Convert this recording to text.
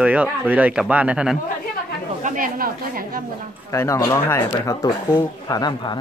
ลุยได้กลับบ้านนะท่านั้น ไกน้องเขาร้องไห้ไปเขาตูดคู่ผ่าน้ำผ่า